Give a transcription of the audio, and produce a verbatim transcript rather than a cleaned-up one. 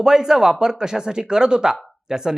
मोबाईलचा वापर कशासाठी करत होता त्याचं.